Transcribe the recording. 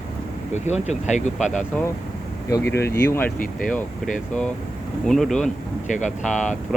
그 회원증 발급받아서 여기를 이용할 수 있대요. 그래서 오늘은 제가 다